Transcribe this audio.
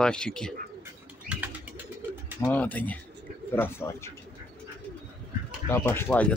Красавчики. Вот они, красавчики. Та пошла.